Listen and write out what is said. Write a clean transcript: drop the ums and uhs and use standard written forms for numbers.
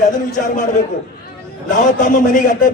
ಅದನ್ನ ವಿಚಾರ ಮಾಡಬೇಕು. ನಾವು ತಮ್ಮ ಮನೆಗೆ ಅಟ್ಟ.